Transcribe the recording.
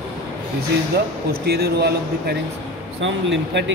This is the posterior wall of the pharynx. Some lymphatic.